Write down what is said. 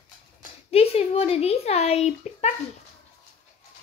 This is what it is, a big buggy.